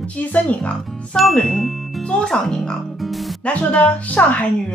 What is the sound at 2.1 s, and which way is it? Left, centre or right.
Speech, centre.